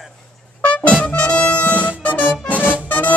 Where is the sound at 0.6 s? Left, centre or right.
Left.